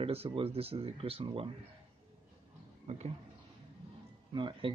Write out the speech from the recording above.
Let us suppose this is equation 1. Okay, now.